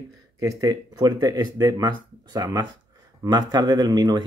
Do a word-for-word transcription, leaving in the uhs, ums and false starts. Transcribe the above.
Que este fuerte es de más, o sea, más, más tarde del mil novecientos.